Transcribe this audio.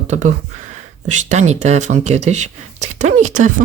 To był dość tani telefon kiedyś. W tych tanich telefonach.